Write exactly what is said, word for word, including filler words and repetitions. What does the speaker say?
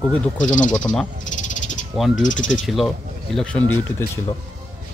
খুবই দুঃখজনক ঘটনা। ওয়ান ডিউটিতে ছিল, ইলেকশন ডিউটিতে ছিল।